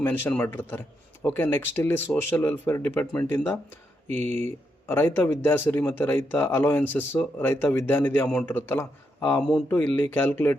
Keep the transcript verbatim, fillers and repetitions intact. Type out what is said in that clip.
Mention ಮಾಡಿರ್ತಾರೆ. Okay, next ಇಲ್ಲಿ social welfare ಡಿಪಾರ್ಟ್ಮೆಂಟಿಂದ ಈ ರೈತ ವಿದ್ಯಾಸಿರಿ ಮತ್ತು ರೈತ ಅಲೋಯನ್ಸಸ್ಸು, ರೈತ ವಿದ್ಯಾನಿಧಿ ಅಮೌಂಟ್ ಇರುತ್ತಲ್ಲ, ಆ ಅಮೌಂಟು ಇಲ್ಲಿ ಕ್ಯಾಲ್ಕುಲೇಟ್.